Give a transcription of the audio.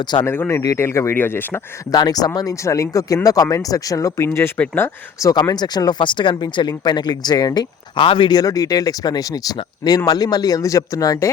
అనేది కూడా నేను డీటెయిల్గా వీడియో చేసిన. దానికి సంబంధించిన లింక్ కింద కామెంట్ సెక్షన్లో పిన్ చేసి పెట్టిన. సో కామెంట్ సెక్షన్లో ఫస్ట్ కనిపించే లింక్ పైన క్లిక్ చేయండి. ఆ వీడియోలో డీటెయిల్డ్ ఎక్స్ప్లెనేషన్ ఇచ్చిన. నేను మళ్ళీ మళ్ళీ ఎందుకు చెప్తున్నా అంటే,